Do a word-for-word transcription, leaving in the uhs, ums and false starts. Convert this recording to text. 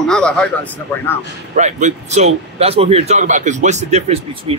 Not the hydrants right now. Right, but so that's what we're here to talk about, because what's the difference between